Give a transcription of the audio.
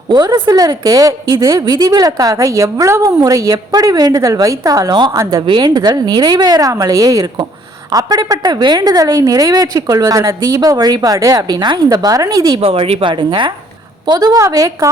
ஒரு சிலருக்கு இது விதிவிலக்காக எவ்வளவு முறை எப்படி வேண்டுதல் வைத்தாலும் அந்த வேண்டுதல் நிறைவேறாமலேயே இருக்கும். அப்படிப்பட்ட வேண்டுதலை நிறைவேற்றி கொள்வதான தீப வழிபாடு அப்படின்னா இந்த பரணி தீப வழிபாடுங்க. பொதுவாகவே